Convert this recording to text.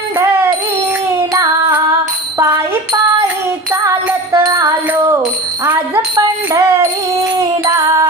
पंढरीला, पायी पायी चालत आलो आज पंढरीला.